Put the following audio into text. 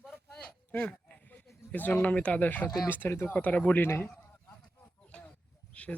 হ্যাঁ, এজন্য আমি তাদের সাথে বিস্তারিত কথাটা বলি নাই। সে।